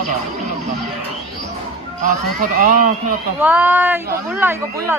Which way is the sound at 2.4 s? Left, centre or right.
Right.